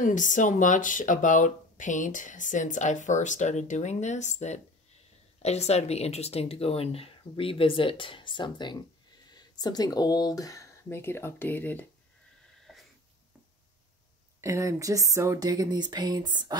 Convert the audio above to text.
So much about paint since I first started doing this that I just thought it'd be interesting to go and revisit something old, make it updated. And I'm just so digging these paints.